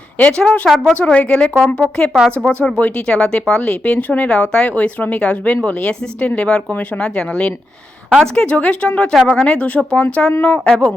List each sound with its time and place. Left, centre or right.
0.2 s speech: centre